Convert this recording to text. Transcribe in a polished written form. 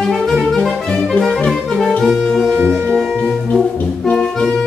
(no speech)